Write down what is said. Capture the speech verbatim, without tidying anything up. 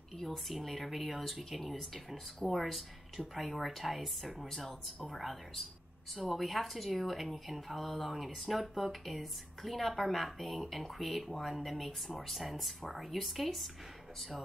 You'll see in later videos we can use different scores to prioritize certain results over others. So what we have to do, and you can follow along in this notebook, is clean up our mapping and create one that makes more sense for our use case. So